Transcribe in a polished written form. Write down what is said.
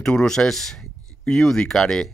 Turus es iudicare.